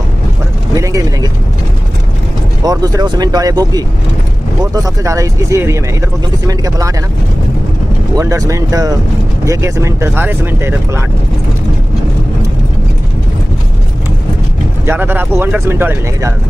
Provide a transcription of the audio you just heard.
पर मिलेंगे ही मिलेंगे। और दूसरे वो सीमेंट वाले बोगी, वो तो सबसे ज़्यादा इसी एरिया में इधर को, क्योंकि सीमेंट के प्लांट है ना, वंडर सीमेंट, जेके सीमेंट, सारे सीमेंट है इधर प्लांट। ज़्यादातर आपको वंडर सीमेंट वाले मिलेंगे ज़्यादातर।